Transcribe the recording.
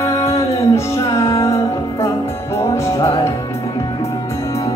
In the shine of the front porch light.